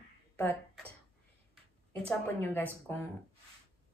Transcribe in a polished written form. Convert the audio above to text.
But it's up on you guys kung